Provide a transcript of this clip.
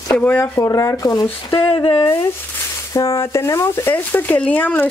Que voy a forrar con ustedes. Tenemos este que Liam lo